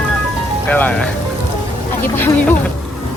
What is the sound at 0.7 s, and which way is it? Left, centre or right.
Speech, centre.